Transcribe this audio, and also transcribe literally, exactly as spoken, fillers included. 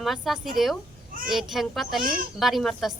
আমার চাষিরেও এই ঠ্যাং পাতালি বাড়ি মারতাছে।